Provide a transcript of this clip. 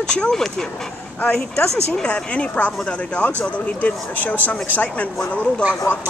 Chill with you. He doesn't seem to have any problem with other dogs, although he did show some excitement when a little dog walked